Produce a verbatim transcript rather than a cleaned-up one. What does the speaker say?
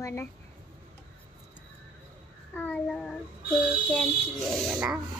ଆଲୋ, କେକ୍ ହେଇଗଲା।